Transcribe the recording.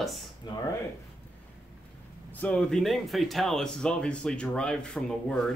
All right. So the name Fatalis is obviously derived from the word.